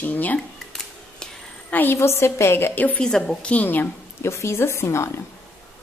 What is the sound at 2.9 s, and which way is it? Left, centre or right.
Speech, centre.